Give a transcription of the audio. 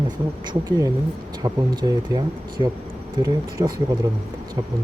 그래서 초기에는 자본재에 대한 기업들의 투자 수요가 늘어납니다. 자본.